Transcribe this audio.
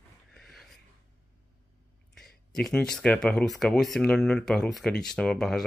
Техническая погрузка 8:00, погрузка личного багажа.